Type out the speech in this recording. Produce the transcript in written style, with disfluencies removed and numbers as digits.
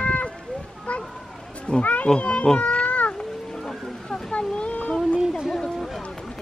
Oh.